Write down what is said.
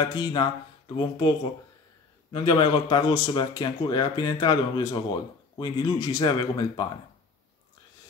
Latina dopo un poco. Non diamo la colpa a Rosso perché ancora era appena entrato e non ha preso gol, quindi lui ci serve come il pane.